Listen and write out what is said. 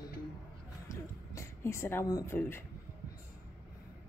He said, I want food.